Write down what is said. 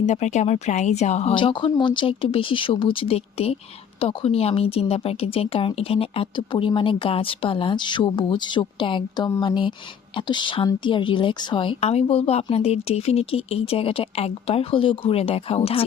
জিন্দা পার্কে আমার প্রায়ই যাওয়া হয়। যখন মন চায় একটু বেশি সবুজ দেখতে তখনই আমি জিন্দা পার্কে যাই, কারণ এখানে এত পরিমাণে গাছপালা, সবুজ, চোখটা একদম মানে এত শান্তি আর রিল্যাক্স হয়। আমি বলবো আপনাদের ডেফিনেটলি এই জায়গাটা একবার হলেও ঘুরে দেখা উচিত।